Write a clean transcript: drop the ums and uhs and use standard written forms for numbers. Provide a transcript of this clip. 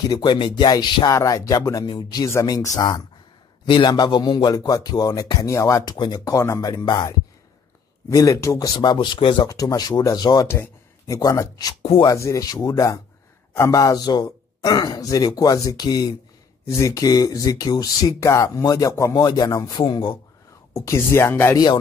Kilikuwa imejaa ishara, ajabu na miujiza mingi sana, vile ambavyo Mungu alikuwa akiwaonekania watu kwenye kona mbalimbali. Vile tu kwa sababu sikuweza kutuma shuhuda zote, nilikuwa nachukua zile shuhuda ambazo zilikuwa zikihusika moja kwa moja na mfungo. Ukiziangalia.